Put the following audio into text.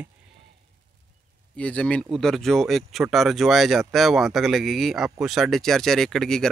ये ज़मीन उधर जो एक छोटा रजवाया जाता है वहाँ तक लगेगी। आपको 4.5 एकड़ की।